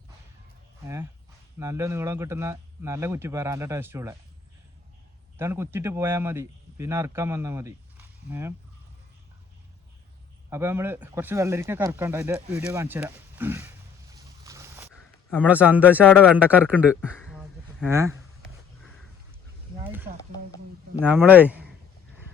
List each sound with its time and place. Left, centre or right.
1.5 s speech: centre
5.4 s speech: centre
10.5 s speech: centre
14.1 s boat: centre
14.9 s a man's voice: centre
19.8 s a sound: centre
21.0 s a man's voice: centre